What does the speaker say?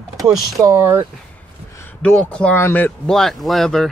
Push start, dual climate, black leather.